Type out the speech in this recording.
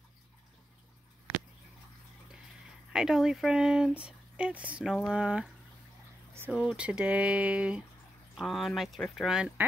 Hi Dolly friends, it's Snola. So today on my thrift run, I